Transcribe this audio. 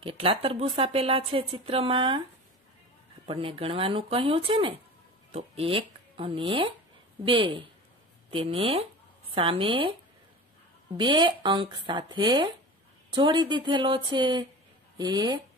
કેટલા તરબૂચ આપેલા છે ચિત્રમાં? આપણને ગણવાનું કહ્યું છે ને, તો 1 અને 2, તેને સામે 2 અંક સાથે જોડી દીધેલો છે. એ.